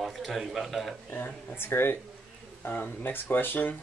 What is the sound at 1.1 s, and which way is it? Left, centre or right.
Speech, left.